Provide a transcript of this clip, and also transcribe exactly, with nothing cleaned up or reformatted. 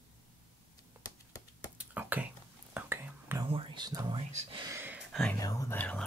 Okay, okay, no worries, no worries. I know that a lot.